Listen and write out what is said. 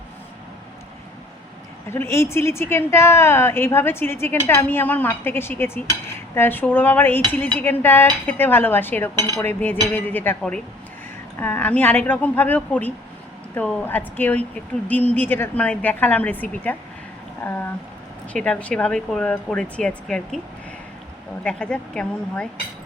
আসলে এই চিলি চিকেনটা, এইভাবে চিলি চিকেনটা আমি আমার মার থেকে শিখেছি। তা সৌরভ আবার এই চিলি চিকেনটা খেতে ভালোবাসে, এরকম করে ভেজে ভেজে যেটা করে। আমি আরেক রকমভাবেও করি। তো আজকে ওই একটু ডিম দিয়ে যেটা মানে দেখালাম রেসিপিটা, সেটা সেভাবেই করেছি আজকে আর কি। তো দেখা যাক কেমন হয়।